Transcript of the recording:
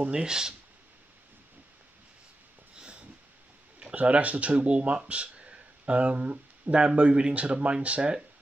On this. So that's the two warm-ups. Now moving into the main set.